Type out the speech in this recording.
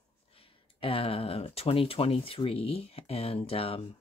2023, and